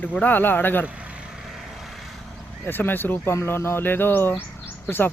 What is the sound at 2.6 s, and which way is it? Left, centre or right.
Speech, left.